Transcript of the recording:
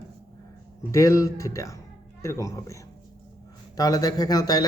Del theta, এরকম হবে। তাহলে দেখো, এখানে তাই।